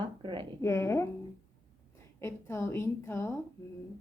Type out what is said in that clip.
Gray. 예. After winter.